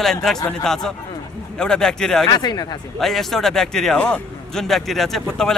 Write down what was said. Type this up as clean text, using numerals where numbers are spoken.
एन्थ्राक्स भन्ने थाहा छ? एउटा ब्याक्टेरिया हो कि है, यस्तो एउटा ब्याक्टेरिया हो जुन ब्याक्टेरिया चाहिँ तपाईँलाई।